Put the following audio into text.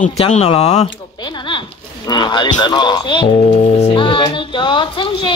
Trắng nó lo. Ồ.